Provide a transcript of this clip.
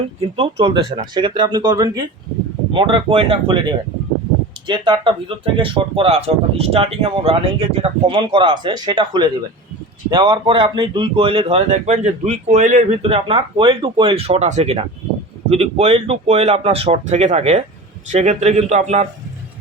কিন্তু চলতেছে না। সেক্ষেত্রে আপনি করবেন কি, মোটরের কয়েলটা খুলে নেবেন। যে তারটা ভিতর থেকে শর্ট করা আছে, অর্থাৎ স্টার্টিং এবং রানিংয়ের যেটা কমন করা আছে সেটা খুলে দেবেন। দেওয়ার পরে আপনি দুই কোয়েলে ধরে দেখবেন যে দুই কোয়েলের ভিতরে আপনার কোয়েল two coil short আছে কিনা। যদি কোয়েল টু কোয়েল আপনার শর্ট থেকে থাকে, সেক্ষেত্রে কিন্তু আপনার